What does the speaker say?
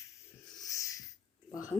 Baxın.